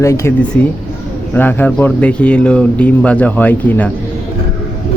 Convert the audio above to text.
রেখে দিছি। রাখার পর দেখি এলো ডিম ভাজা হয় কি না।